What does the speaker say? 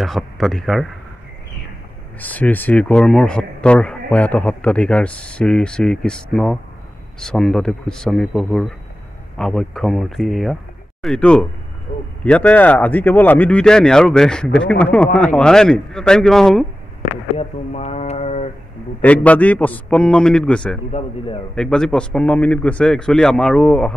সত্ৰাধিকাৰ শ্ৰী শ্ৰী গড়মূৰ সত্ৰৰ প্ৰয়াত সত্ৰাধিকাৰ শ্ৰী শ্ৰী কৃষ্ণ চন্দ্ৰদেৱ গোস্বামী প্ৰভুৰ আৱক্ষ মূৰ্তি এয়া। এইটো ইয়াতে আজি কেৱল আমি দুইটাই নি, আৰু বেলেগ মানুহ অহা নাই নি? টাইম কিমান হ'ল? এতিয়া তোমাৰ 1 বাজি 55 মিনিট গৈছে। 2টা বাজিলে আৰু। 1 বাজি 55 মিনিট গৈছে। একচুৱেলি আমাৰো অহা।